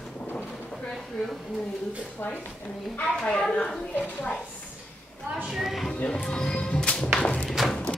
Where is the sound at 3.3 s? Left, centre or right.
Centre.